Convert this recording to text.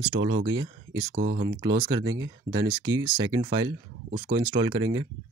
Install हो गई है, इसको हम क्लोज़ कर देंगे। Then इसकी सेकंड फाइल उसको इंस्टॉल करेंगे।